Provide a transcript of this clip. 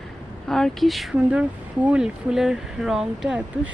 আর কি সুন্দর ফুল, ফুলের রংটা এত।